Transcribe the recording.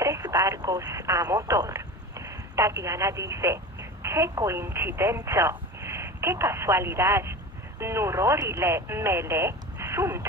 Tres barcos a motor. Tatiana dice, ce coincidență! ¡Qué casualidad! Nurorile mele sunt.